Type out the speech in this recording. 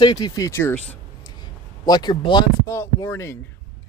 Safety features like your blind spot warning.